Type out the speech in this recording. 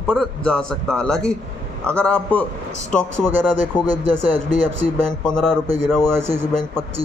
ऊपर जा सकता है। हालांकि अगर आप स्टॉक्स वगैरह देखोगे, जैसे HDFC bank 15 रुपये गिरा हुआ है, ICICI bank 25।